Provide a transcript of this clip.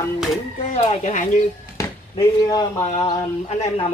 Những cái chẳng hạn như đi mà anh em nào.